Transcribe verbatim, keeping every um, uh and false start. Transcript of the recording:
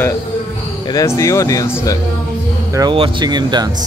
Yeah, there's the audience, look. They're all watching him dance.